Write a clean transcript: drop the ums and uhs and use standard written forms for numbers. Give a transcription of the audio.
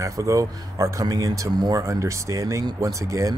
Half ago are coming into more understanding once again.